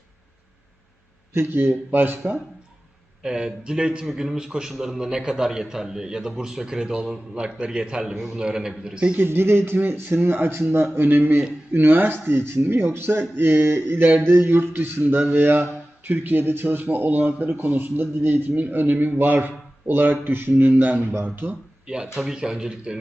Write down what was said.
Peki başka? Dil eğitimi günümüz koşullarında ne kadar yeterli ya da burs ve kredi olanakları yeterli mi? Bunu öğrenebiliriz. Peki dil eğitimi senin açından önemi üniversite için mi yoksa ileride yurt dışında veya Türkiye'de çalışma olanakları konusunda dil eğitiminin önemi var olarak düşündüğünden mi Bartu? Ya tabii ki öncelikle.